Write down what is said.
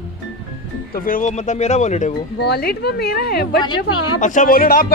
तो फिर वो मतलब मेरा वॉलेट है वो। वॉलेट वो मेरा है, बट जब आप अच्छा वॉलेट आपका।